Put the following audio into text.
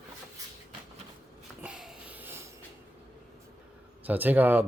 자, 제가